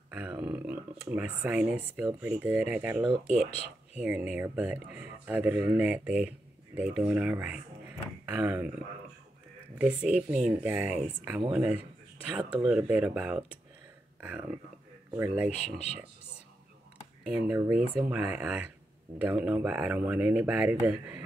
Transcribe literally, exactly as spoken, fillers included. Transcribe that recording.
Um, my sinus feel pretty good. I got a little itch here and there, but other than that, they, they doing all right. Um, this evening, guys, I wanna talk a little bit about, um, relationships. And the reason why I don't know, but I don't want anybody to